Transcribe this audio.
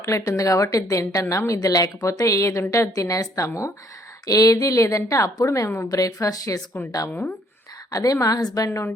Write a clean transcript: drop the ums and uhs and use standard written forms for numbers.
Chocolate ఉంది కాబట్టి ఇది తింటున్నాం. ఇది లేకపోతే ఏది ఉంటే అది తినేస్తాము. ఏది లేదంటే అప్పుడు మేము బ్రేక్ఫాస్ట్ చేసుకుంటాము. అదే మా హస్బెండ్.